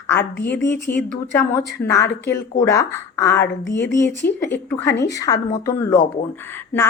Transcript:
আর দিয়ে দিয়েছি 2 চামচ নারকেল কোড়া, আর দিয়ে দিয়েছি একটুখানি স্বাদ মতন লবণ।